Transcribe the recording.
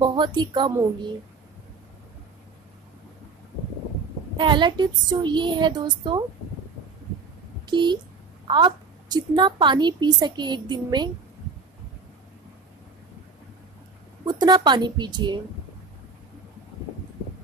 बहुत ही कम होगी। पहला टिप्स जो ये है दोस्तों कि आप जितना पानी पी सके एक दिन में उतना पानी पीजिए।